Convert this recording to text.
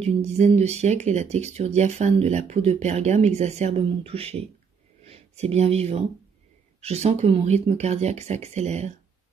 D'une dizaine de siècles et la texture diaphane de la peau de Pergame exacerbe mon toucher. C'est bien vivant. Je sens que mon rythme cardiaque s'accélère.